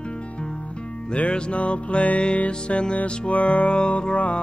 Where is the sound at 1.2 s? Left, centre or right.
Left.